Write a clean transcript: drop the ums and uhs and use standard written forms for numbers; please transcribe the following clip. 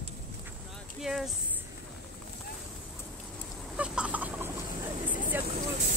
Here's. Das ist ja cool.